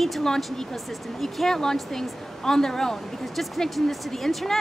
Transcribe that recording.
Need to launch an ecosystem. You can't launch things on their own because just connecting this to the internet.